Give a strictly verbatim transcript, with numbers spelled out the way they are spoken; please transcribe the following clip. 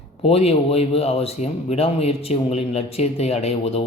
போதிய ஓய்வு அவசியம். விடாமுயற்சி உங்களின் லட்சியத்தை அடைய உதவும்.